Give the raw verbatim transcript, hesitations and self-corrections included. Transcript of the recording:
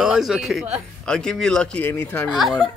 No, it's okay. I'll give you lucky anytime you want.